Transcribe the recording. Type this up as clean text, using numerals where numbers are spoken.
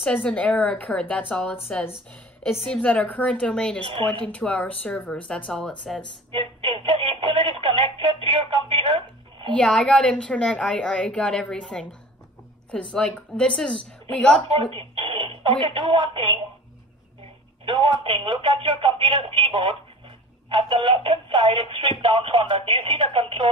Says an error occurred. That's all it says. It seems that our current domain is pointing to our servers. That's all it says. Is the internet is connected to your computer? Yeah, I got internet. I got everything. Cause like this is we got. Okay, do one thing. Do one thing. Look at your computer's keyboard. At the left-hand side, extreme down corner, do you see the control?